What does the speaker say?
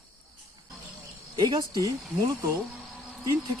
এই গাছটি মূলত 3 থেকে